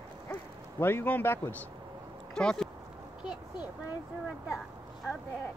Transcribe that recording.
Why are you going backwards? Talk to Can't see it, but it's the other.